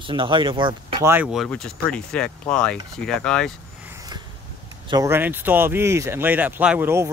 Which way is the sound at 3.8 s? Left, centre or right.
Centre.